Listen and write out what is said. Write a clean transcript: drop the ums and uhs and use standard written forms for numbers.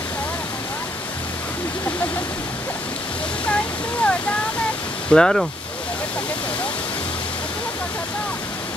Eso estaba incluido, ¿verdad, Homer? Claro. Eso lo contrató.